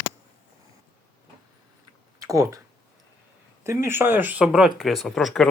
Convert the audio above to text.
Кот, ти мішаєш собрать кресло. Трошки.